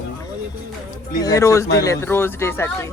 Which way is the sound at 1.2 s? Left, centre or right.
Centre.